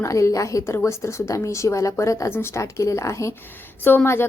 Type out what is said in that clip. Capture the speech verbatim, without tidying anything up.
आलेले आहे, तर वस्त्रसुद्धा मी शिवायला परत अजून स्टार्ट केलेलं आहे. सो माझ्या.